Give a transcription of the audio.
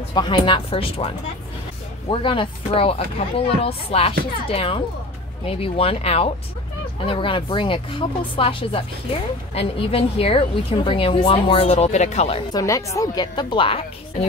behind that first one. We're gonna throw a couple little slashes down, maybe one out, and then we're gonna bring a couple slashes up here, and even here we can bring in one more little bit of color. So next I get the black, and you